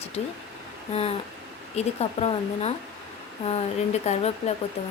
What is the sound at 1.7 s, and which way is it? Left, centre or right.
A woman's voice, left.